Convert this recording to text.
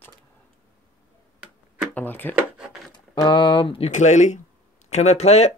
I like it. Ukulele. Can I play it?